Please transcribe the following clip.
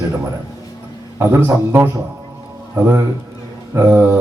വരാം. അതൊരു സന്തോഷമാണ്. അത്.